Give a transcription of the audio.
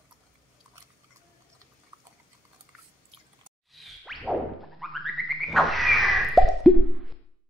(no speech)